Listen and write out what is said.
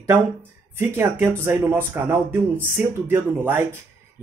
Então, fiquem atentos aí no nosso canal, dê um senta o dedo no like.